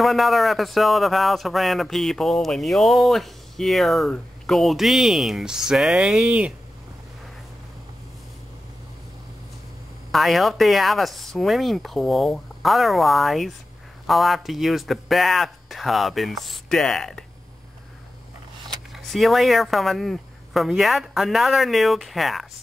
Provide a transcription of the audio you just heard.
To another episode of House of Random People, when you'll hear Goldine say, I hope they have a swimming pool. Otherwise, I'll have to use the bathtub instead. See you later from yet another new cast.